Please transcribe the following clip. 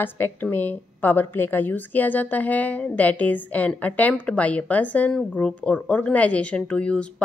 Aspect में power play का use किया जाता है। That is an attempt by a person, group or organization to use.